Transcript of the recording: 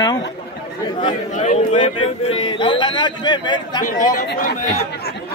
Não. É o canal de vermelho, tá bom.